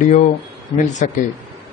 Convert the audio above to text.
Video मिल सके।